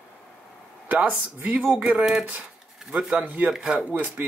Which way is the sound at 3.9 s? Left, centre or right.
Right.